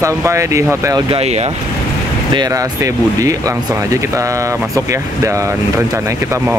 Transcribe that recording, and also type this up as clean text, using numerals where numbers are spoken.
Sampai di Hotel Gaia, daerah Setiabudi, langsung aja kita masuk ya. Dan rencananya kita mau